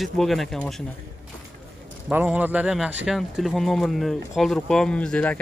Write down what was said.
Bo'lgan ekan mashina. Balon holatlari ham yaxshi ekan. Telefon nomerini qoldirib qo'yamiz dedi.